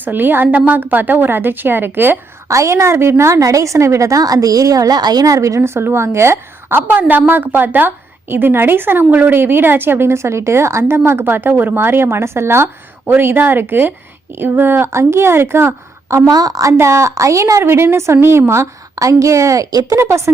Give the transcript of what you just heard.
சொல்லி அந்த அம்மாவுக்கு பார்த்தா ஒரு அதிர்ச்சியாக இருக்குது. ஐயனார் வீடுனா நடேசனை வீடை தான் அந்த ஏரியாவில் ஐயனார் வீடுன்னு சொல்லுவாங்க. அப்போ அந்த அம்மாவுக்கு பார்த்தா இது நடேசன் உங்களுடைய வீடாச்சு அப்படின்னு சொல்லிட்டு அந்த அம்மாவுக்கு பார்த்தா ஒரு மாதிரியா மனசெல்லாம் ஒரு இதாக இருக்குது. இவ அங்கேயா இருக்கா? அம்மா அந்த ஐயனார் வீடுன்னு சொன்னியேம்மா, அங்கே எத்தனை பசங்க?